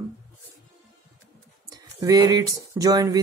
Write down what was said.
Where it's joined with.